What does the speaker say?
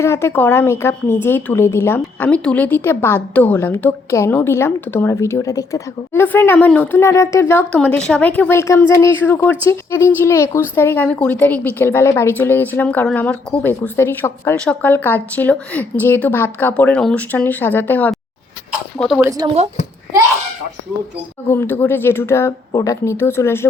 হাতে করা মেকআপ নিজেই তুলে দিলাম, আমি তুলে দিতে বাধ্য হলাম। তো কেন দিলাম, তো তোমরা ভিডিওটা দেখতে থাকো। হ্যালো ফ্রেন্ড, আমার নতুন আরও একটা ব্লগ তোমাদের সবাইকে welcome জানিয়ে শুরু করছি। সেদিন ছিল 21 তারিখ, আমি 20 তারিখ বিকেলবেলায় বাড়ি চলে গেছিলাম, কারণ আমার খুব 21 তারিখ সকাল সকাল কাজ ছিল, যেহেতু ভাত কাপড়ের অনুষ্ঠানে সাজাতে হবে। কত বলেছিলাম গো? ঘুম থেকে উঠে জেঠুটা প্রোডাক্ট নিতেও চলে আসলো।